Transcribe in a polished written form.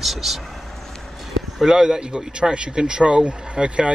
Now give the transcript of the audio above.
Below that you've got your traction control, okay.